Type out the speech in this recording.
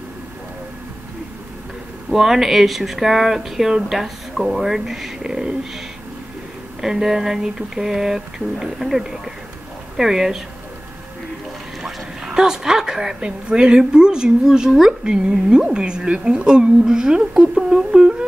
One is to scout, kill Death Scourge, and then I need to take to the Undertaker. There he is. Those Valkyr have been really busy resurrecting you newbies lately. Are you a couple newbies?